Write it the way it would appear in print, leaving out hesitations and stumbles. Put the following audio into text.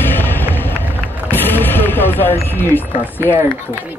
Respeito aos artistas, certo?